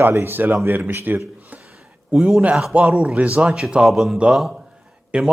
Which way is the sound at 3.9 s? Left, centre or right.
Centre.